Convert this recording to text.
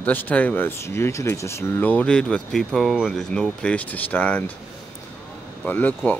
This time it's usually just loaded with people and there's no place to stand. But look what